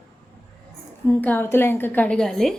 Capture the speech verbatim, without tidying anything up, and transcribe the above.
ఇంకా అవతల ఇంకా కడగాలి.